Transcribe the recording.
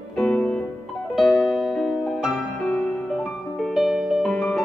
(no speech)